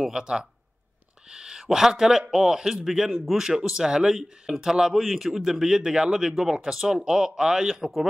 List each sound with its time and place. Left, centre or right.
0.1 s a man's voice: centre
3.4 s a man's voice: centre